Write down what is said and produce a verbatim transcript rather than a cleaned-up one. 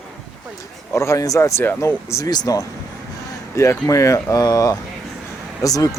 Організація, ну, звісно, як ми е, звикли.